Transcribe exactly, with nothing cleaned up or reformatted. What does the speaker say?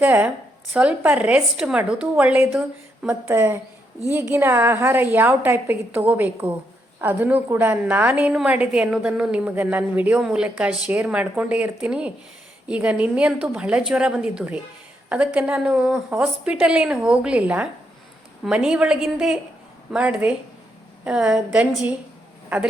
ಸ್ವಲ್ಪ ರೆಸ್ಟ್ ಮಾಡೋದು ಒಳ್ಳೆಯದು. ಮತ್ತು ಈಗಿನ ಆಹಾರ ಯಾವ ಟೈಪಿಗೆ ತಗೋಬೇಕು, ಅದನ್ನು ಕೂಡ ನಾನೇನು ಮಾಡಿದೆ ಅನ್ನೋದನ್ನು ನಿಮಗೆ ನನ್ನ ವಿಡಿಯೋ ಮೂಲಕ ಶೇರ್ ಮಾಡಿಕೊಂಡೇ ಇರ್ತೀನಿ. ಈಗ ನಿನ್ನೆ ಅಂತೂ ಬಹಳ ಜ್ವರ ಬಂದಿದ್ದು ರೀ. ಅದಕ್ಕೆ ನಾನು ಹಾಸ್ಪಿಟಲ್ ಏನು ಹೋಗಲಿಲ್ಲ, ಮನೆ ಒಳಗಿಂದೇ ಮಾಡಿದೆ ಗಂಜಿ. ಅದ್ರ.